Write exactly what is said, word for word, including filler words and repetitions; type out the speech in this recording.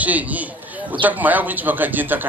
Kashenyi, otakumanya ahabw'enki bakagyeta.